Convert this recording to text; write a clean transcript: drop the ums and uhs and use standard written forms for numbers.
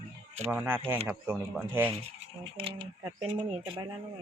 แต่ว่ามันน่าแพงครับ ช่วงนี้มันแพง ของแพง ถ้าเป็นหมู่นี้จะใบละ 100